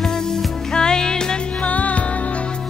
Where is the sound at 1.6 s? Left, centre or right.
Left.